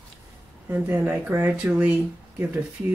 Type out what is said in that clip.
And then I gradually give it a few